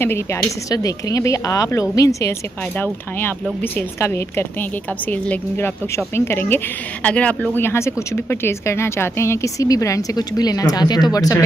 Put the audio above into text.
मेरी प्यारी सिस्टर देख रही हैं, भाई आप लोग भी इन सेल से फ़ायदा उठाएं। आप लोग भी सेल्स का वेट करते हैं कि कब सेल्स लगेंगे और आप लोग शॉपिंग करेंगे। अगर आप लोग यहाँ से कुछ भी परचेज़ करना चाहते हैं या किसी भी ब्रांड से कुछ भी लेना चाहते हैं तो व्हाट्सएप।